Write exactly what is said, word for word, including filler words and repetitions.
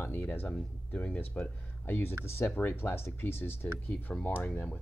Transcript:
Need as I'm doing this, but I use it to separate plastic pieces to keep from marring them with.